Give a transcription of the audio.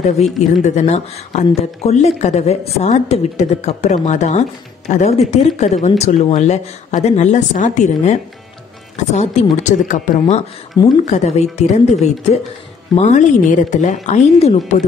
கதவு இருந்ததுன்னா அந்த கொல்லை கதவை சாத்து விட்டதுக்கு அப்புறமா தான், அதாவது தெருக்கதவுன்னு சொல்லுவோம்ல, அதை நல்லா சாத்திருங்க. சாத்தி முடிச்சதுக்கு அப்புறமா முன் கதவை திறந்து வைத்து மாலை நேரத்தில் 5:30.